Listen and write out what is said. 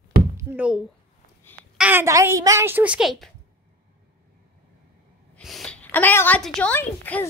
No. And I managed to escape. Am I allowed to join? Because